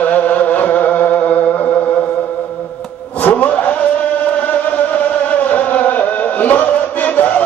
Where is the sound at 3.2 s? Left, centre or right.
Left.